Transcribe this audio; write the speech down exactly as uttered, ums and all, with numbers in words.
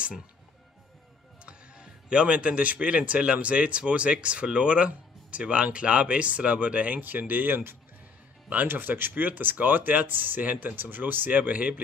Ja, wir haben dann das Spiel in Zell am See zwei sechs verloren. Sie waren klar besser, aber der Henki und ich und die Mannschaft hat gespürt, das geht jetzt. Sie haben dann zum Schluss sehr überheblich.